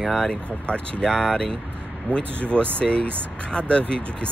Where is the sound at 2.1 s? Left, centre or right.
Right.